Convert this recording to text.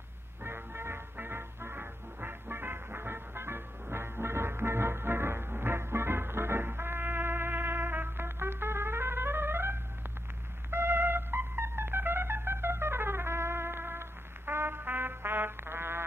(no speech)